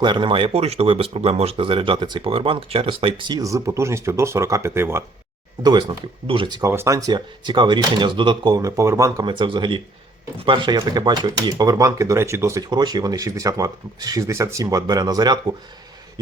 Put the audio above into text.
Leclerc немає поруч, то ви без проблем можете заряджати цей повербанк через Type-C з потужністю до 45 Вт. До висновків. Дуже цікава станція, цікаве рішення з додатковими повербанками. Це взагалі вперше я таке бачу. І повербанки, до речі, досить хороші, вони 60 Вт, 67 Вт бере на зарядку.